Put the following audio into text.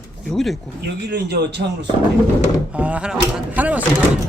여기도 있고. 여기를 이제 어창으로 쓰면 돼요. 아, 하나만 쓰고.